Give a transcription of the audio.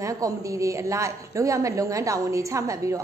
ငန်းကော်မတီတွေအလိုက် လုပ်ရမယ့်လုပ်ငန်းတာဝန်တွေချမှတ်ပြီးတော့။